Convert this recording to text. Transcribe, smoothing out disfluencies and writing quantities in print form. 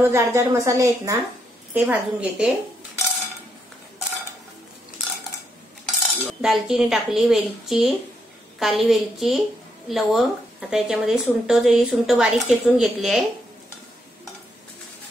जाड जाड मसाले आहेत ना ते भाजून घेते. दालचिनी टाकली, वेलची, काली वेलची, लवंग. आता याच्यामध्ये सुंठ बारीक चेचून घेतली आहे.